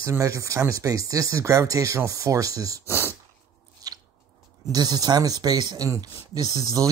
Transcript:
Is measure for time and space. This is gravitational forces. This is time and space, and this is the